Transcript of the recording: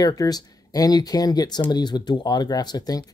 Characters, and you can get some of these with dual autographs, I think.